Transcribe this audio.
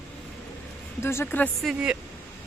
Дуже красиві.